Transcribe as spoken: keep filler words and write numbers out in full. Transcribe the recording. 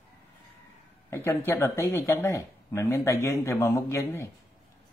ហើយជនជាតិដទៃវាអញ្ចឹងដែរ មិនមានតែយើងទេមកមុខយើងទេ។